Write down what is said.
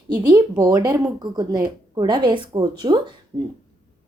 ఇది బోర్డర్ ముగ్గు కూడా వేసుకోవచ్చు.